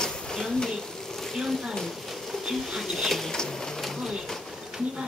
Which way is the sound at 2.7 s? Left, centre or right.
Centre.